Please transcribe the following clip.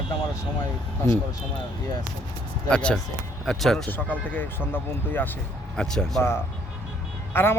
আড্ডা মারার সময়, কাজ করার সময় ইয়ে আছে, জায়গা আছে। আচ্ছা। মানুষ সকাল থেকে সন্ধ্যা পর্যন্তই আসে। আচ্ছা। বা আর।